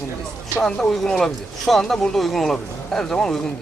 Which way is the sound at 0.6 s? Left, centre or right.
Centre.